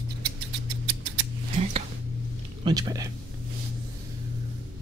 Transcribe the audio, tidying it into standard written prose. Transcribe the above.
There you go. Much better.